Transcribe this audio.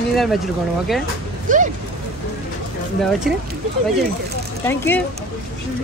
நீ தான் வச்சிருக்கணும். ஓகே, இந்த வச்சிரு வச்சிரு. Thank you.